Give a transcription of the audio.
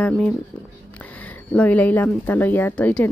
আমি লই লাইলাম, তা লইয়া তো এই।